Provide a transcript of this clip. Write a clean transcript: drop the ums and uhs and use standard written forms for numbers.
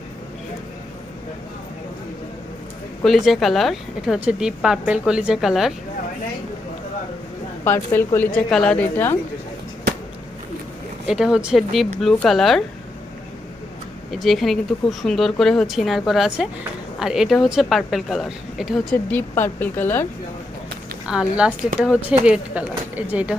কলিজা কালার, এটা হচ্ছে ডিপ পার্পেল কলিজা কালার, পার্পেল কলিজা কালার এটা। এটা হচ্ছে deep blue colour, এই যে এখানে কিন্তু খুব সুন্দর করে হচ্ছে ইনার করা আছে। আর এটা হচ্ছে পার্পেল কালার, এটা হচ্ছে deep purple colour. আর লাস্ট এটা হচ্ছে রেড কালার, এই যে এটা।